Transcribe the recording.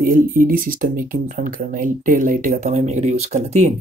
LED system එකකින් රන් කරන tales light එක තමයි මේකට යූස් කරලා තියෙන්නේ.